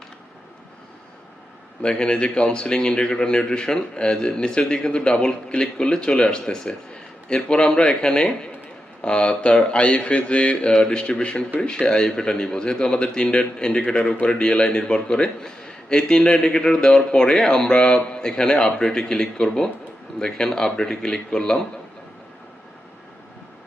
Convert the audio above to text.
দেখেন, এই যে counselling indicator nutrition, নিচের দিকে কিন্তু ডাবল ক্লিক করলে চলে আসতেছে। এরপর আমরা এখানে তার আইএফএ যে ডিস্ট্রিবিউশন করি, সে আইএফএটা নিব। যেহেতু আমাদের তিনটা ইন্ডিকেটরের উপরে ডিএলআই নির্ভর করে, এই তিনটা ইন্ডিকেটর দেওয়ার পরে আমরা এখানে আপডেটে ক্লিক করব। দেখেন, আপডেটে ক্লিক করলাম।